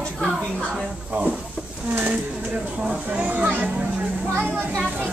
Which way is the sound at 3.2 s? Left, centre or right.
Right.